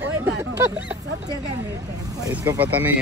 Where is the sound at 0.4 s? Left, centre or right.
Centre.